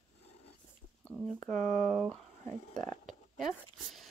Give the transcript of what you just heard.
You go like that. Yeah.